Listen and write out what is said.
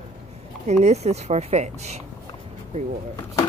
And this is for Fetch rewards.